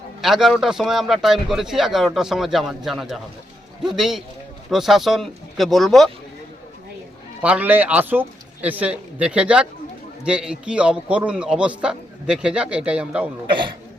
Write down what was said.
11টার সময় আমরা টাইম করেছি, 11টার সময় জানাজা হবে। যদি প্রশাসনকে বলবো পারলে আসুক, এসে দেখে যাক যে কি করুণ অবস্থা, দেখে যাক, এটাই আমরা অনুরোধ।